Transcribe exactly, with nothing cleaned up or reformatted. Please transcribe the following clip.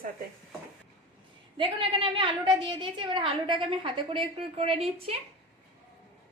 সাথে। দেখুন, এখানে আমি আলুটা দিয়ে দিয়েছি। এবার আলুটাকে আমি হাতে করে একটু করে নিচ্ছি।